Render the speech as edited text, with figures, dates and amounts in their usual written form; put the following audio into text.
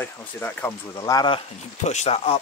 Obviously that comes with a ladder, and you can push that up.